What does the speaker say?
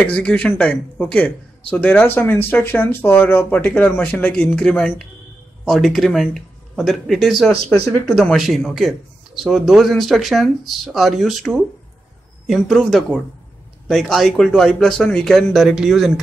Execution time. Okay, so there are some instructions for a particular machine like increment or decrement, or it is specific to the machine. Okay, so those instructions are used to improve the code. Like I equal to I plus 1, we can directly use increment.